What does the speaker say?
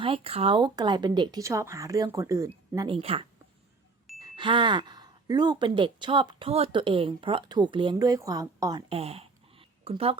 ให้เขากลายเป็นเด็กที่ชอบหาเรื่องคนอื่นนั่นเองค่ะ 5. ลูกเป็นเด็กชอบโทษตัวเอง เพราะถูกเลี้ยงด้วยความอ่อนแอ คุณพ่อ